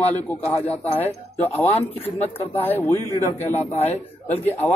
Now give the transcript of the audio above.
वाले को कहा जाता है। जो अवाम की खिदमत करता है वही लीडर कहलाता है, बल्कि।